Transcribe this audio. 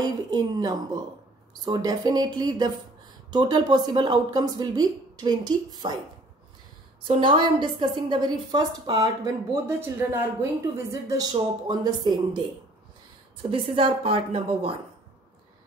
In number. So definitely the total possible outcomes will be 25. So now I am discussing the very first part when both the children are going to visit the shop on the same day. So this is our part number 1.